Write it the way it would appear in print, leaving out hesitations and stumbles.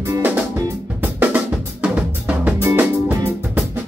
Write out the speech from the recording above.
(no speech)